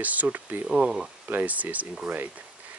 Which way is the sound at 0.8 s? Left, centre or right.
Centre.